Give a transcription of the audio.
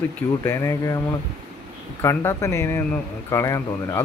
Cute. അതിനെയൊക്കെ നമ്മൾ കണ്ടാൽ തന്നെ ഇതിനെയൊന്നും കളയാൻ തോന്നില്ല.